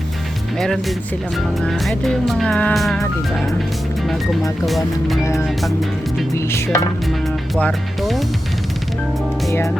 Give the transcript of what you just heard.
Meron din silang mga, ito yung mga, di ba, mga gumagawa ng mga pang-division ng mga kwarto. Ayan.